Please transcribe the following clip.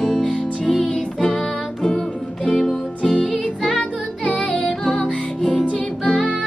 小さくても小さくても一番。